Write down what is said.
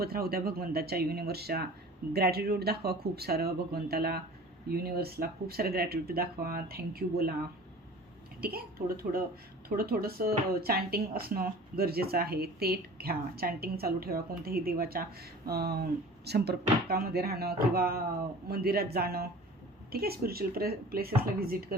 राहू द्या भगवंताच्या, युनिवर्सच्या. ग्रॅटिट्यूड दाखवा खूप सारं भगवंताला, युनिवर्सला खूप सारं ग्रॅटिट्यूड दाखवा, thank you बोला. ठीक आहे. थोडं थोडं थोडं थोडंसं चॅन्टिंग असणं गरजेचं आहे, ते घ्या. चॅन्टिंग चालू ठेवा. कोणत्याही देवाच्या संपर्कामध्ये राहणं किंवा मंदिरात जाणं, ठीक आहे, स्पिरिच्युअल प्लेसेसला व्हिजिट.